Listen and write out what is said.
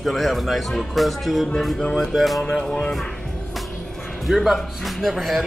Gonna have a nice little crust to it and everything like that on that one. She's never had